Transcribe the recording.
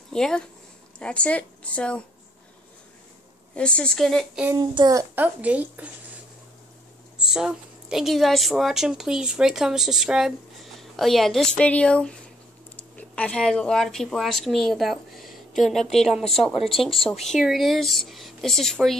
Yeah, that's it. So this is gonna end the update. So thank you guys for watching. Please rate, comment, subscribe. Oh yeah, this video, I've had a lot of people asking me about doing an update on my saltwater tank, so here it is. This is for you.